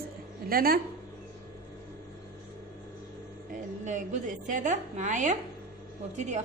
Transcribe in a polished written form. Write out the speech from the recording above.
اللي أنا الجزء السادة معايا، وابتدي.